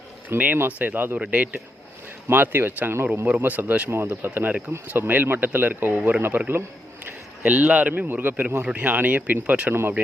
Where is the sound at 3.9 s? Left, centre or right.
Right.